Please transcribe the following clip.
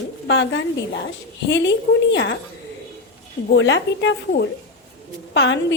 বাগান বিলাস, হেলিকোনিয়া, গোলাপিটা ফুল, পান।